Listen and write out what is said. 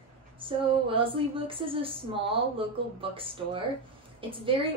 So Wellesley Books is a small local bookstore. It's very